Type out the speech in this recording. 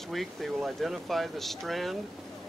Week they will identify the strand.